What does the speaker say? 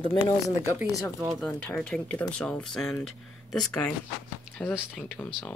The minnows and the guppies have all the entire tank to themselves, and this guy has this tank to himself.